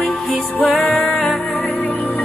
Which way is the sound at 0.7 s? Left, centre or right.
Centre.